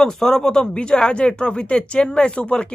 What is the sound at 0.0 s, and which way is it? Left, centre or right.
Speech, centre.